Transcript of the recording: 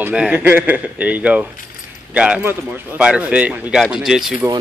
Oh man, there you go. Got Fighter Fit. We got jiu-jitsu going